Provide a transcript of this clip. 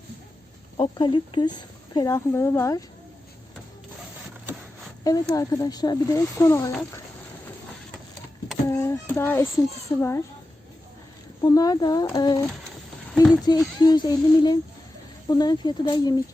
Okaliptüs ferahlığı var. Evet arkadaşlar, bir de son olarak daha esintisi var. Bunlar da 1 litre 250 milim. Bunların fiyatı da 22.